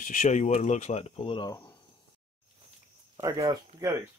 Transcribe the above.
To show you what it looks like to pull it off. All right guys, we got it.